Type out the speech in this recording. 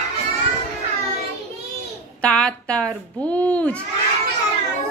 ता तरबूज।